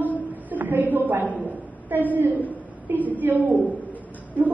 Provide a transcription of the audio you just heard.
是可以做管理的，但是历史建物如果。